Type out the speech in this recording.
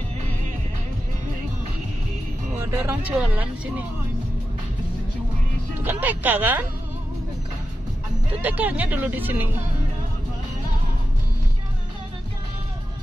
Oh, ada orang jualan di sini. Itu kan TK kan? Itu TK-nya dulu di sini.